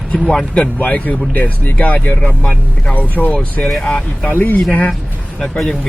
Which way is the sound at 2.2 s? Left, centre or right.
Centre.